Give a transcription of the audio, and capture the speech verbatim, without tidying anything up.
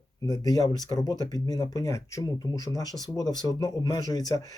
Диявольська робота, підміна понять. Чому? Тому що наша свобода все одно обмежується.